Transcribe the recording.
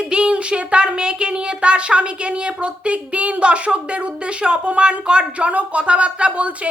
দিন সে তার মেয়েকে নিয়ে, তার স্বামীকে নিয়ে প্রত্যেক দিন দর্শকদের উদ্দেশ্যে অপমানকরজনক কথাবার্তা বলছে।